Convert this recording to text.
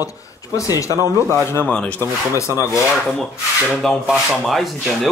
Tipo assim, a gente tá na humildade, né, mano? A gente estamos começando agora, estamos querendo dar um passo a mais, entendeu?